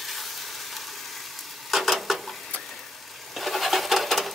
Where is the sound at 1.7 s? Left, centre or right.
Centre.